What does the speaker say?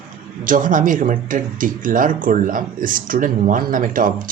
যখন আমি এরকম একটা ডিক্লার করলাম স্টুডেন্ট ওয়ান নামে একটা।